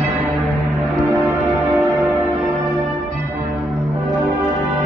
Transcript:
(no speech)